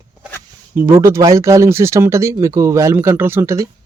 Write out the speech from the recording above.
Bluetooth voice calling system ఉంటుంది. మీకు volume controls ఉంటుంది.